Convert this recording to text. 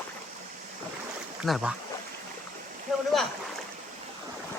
ไหนวะ เชื่อมันด้วยป่ะ